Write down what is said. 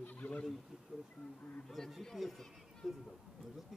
Udělaný těch Ai văzut piesa? Tot da. Ai văzut?